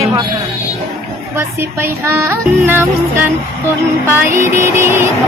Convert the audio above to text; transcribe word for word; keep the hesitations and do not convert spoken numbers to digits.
บ่ค่ะ ว่าสิไปหานำกันคนไปดีๆ